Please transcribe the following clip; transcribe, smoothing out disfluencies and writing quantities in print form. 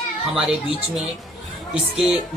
हमारे बीच में इसके।